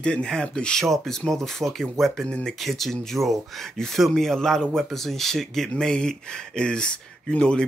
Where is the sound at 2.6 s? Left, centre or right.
Centre.